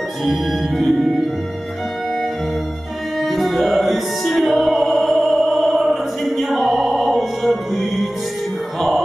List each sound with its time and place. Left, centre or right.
0.2 s music: centre
3.2 s music: centre
5.6 s opera: centre
6.7 s music: centre